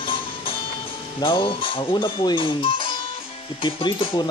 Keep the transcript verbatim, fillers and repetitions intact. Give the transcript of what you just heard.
Now, ang una po ay ipiprito po.